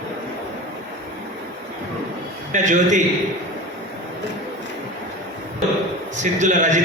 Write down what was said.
జ్యోతి, సిద్ధుల Rajitha.